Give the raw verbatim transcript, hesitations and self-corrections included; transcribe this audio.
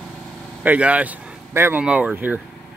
Hey guys, Bama Mowers here.